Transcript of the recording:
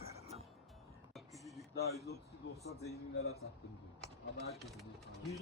Küçücük daha 198 bin lira sattım diyor. Hadi herkese diyor.